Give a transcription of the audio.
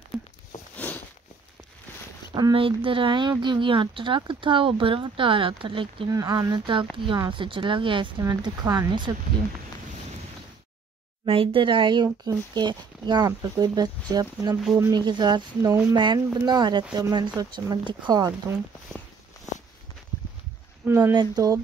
अब मैं इधर आई हूँ क्योंकि यहाँ ट्रक था, वो बर्फ़ उठा रहा था, लेकिन आने तक यहाँ से चला गया, इसलिए मैं दिखा नहीं सकी। मैं इधर आई हूँ क्योंकि यहाँ पे कोई बच्चे अपना भूमि के साथ स्नोमैन बना रहे थे, मैंने सोचा मैं दिखा दूँ। उन्होंने दो।